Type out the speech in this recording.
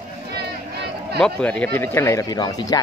บ่เปิดเฮ็ดพี่จังไดล่ะพี่น้อง สิจ้าง